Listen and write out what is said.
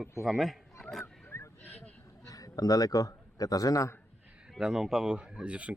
Pływamy. Tam daleko Katarzyna, za mną Paweł z dziewczynką.